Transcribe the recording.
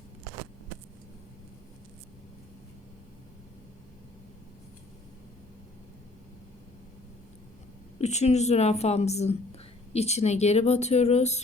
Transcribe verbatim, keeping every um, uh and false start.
Üçüncü zürafamızın içine geri batıyoruz.